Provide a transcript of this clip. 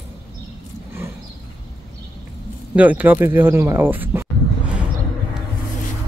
Ja, ich glaube, wir hören mal auf.